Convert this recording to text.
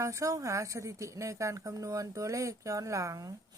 ช่องหาสถิติในการคำนวณตัวเลขย้อนหลัง